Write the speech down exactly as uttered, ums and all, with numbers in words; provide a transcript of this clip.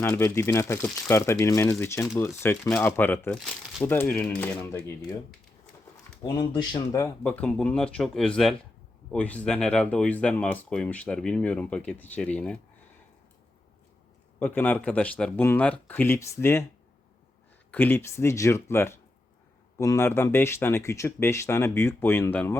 Hani böyle dibine takıp çıkartabilmeniz için bu sökme aparatı. Bu da ürünün yanında geliyor. Onun dışında bakın bunlar çok özel. O yüzden herhalde o yüzden az koymuşlar, bilmiyorum paket içeriğine. Bakın arkadaşlar, bunlar klipsli klipsli cırtlar. Bunlardan beş tane küçük, beş tane büyük boyundan var.